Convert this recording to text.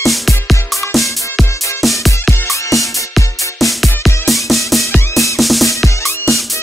(no speech)